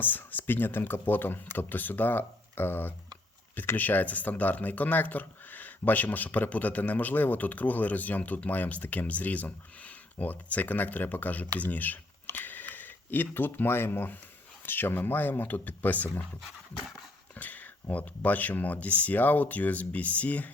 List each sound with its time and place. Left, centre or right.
0.0 s speech: left
17.3 s speech: left